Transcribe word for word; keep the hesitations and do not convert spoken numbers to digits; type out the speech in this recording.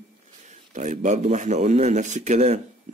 طيب برضو ما إحنا قلنا نفس الكلام.